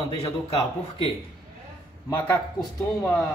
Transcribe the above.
Bandeja do carro. Por quê? Macaco costuma